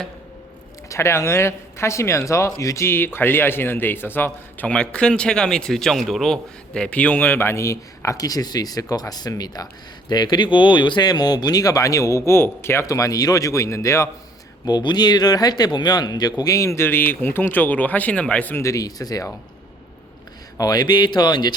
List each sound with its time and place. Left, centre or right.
0.9 s speech: left
12.8 s speech: left
14.6 s speech: left
16.4 s speech: left
18.6 s speech: left
20.6 s speech: left